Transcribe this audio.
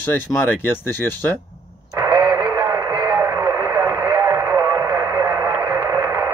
6 Marek, jesteś jeszcze? Witam cię, Jarku, witam cię, Jarku.